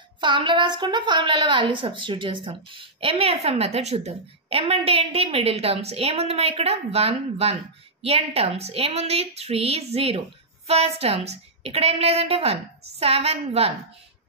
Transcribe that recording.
Formula రాసుకుంటాం, ఫార్ములాలో value substitute చేస్తాం. ఎంఏఎఫ్ఎం method చూద్దాం. ఎం అంటే ఏంటి? మిడిల్ టర్మ్స్ ఏముంది మా ఇక్కడ? 1 1. ఎన్ టర్మ్స్ ఏముంది? 3 0. ఫస్ట్ టర్మ్స్ ఇక్కడ ఏం లేదంటే 1 7 1.